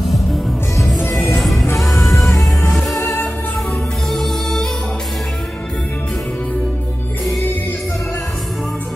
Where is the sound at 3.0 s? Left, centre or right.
Left.